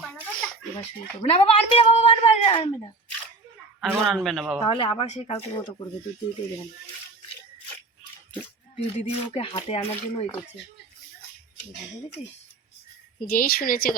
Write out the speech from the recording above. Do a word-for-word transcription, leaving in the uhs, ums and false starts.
এবার শুরু করবে না বাবা, আনবি না বাবা, আনবি না, আনবি না। এখন আনবে না বাবা। তাহলে আবার সে কালকের মতো করবে। তুই তুই তুই দেখেন, তুই দিদি ওকে হাতে আনার জন্য ওই করছে, দেখেছিস? যেই শুনেছে।